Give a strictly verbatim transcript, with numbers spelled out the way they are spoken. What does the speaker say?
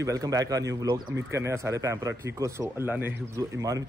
Welcome back our new vlog. उम्मीद करने सारे भैन भरा ठीक हो सो अल्लाह ने हिफ्ज़ ईमान।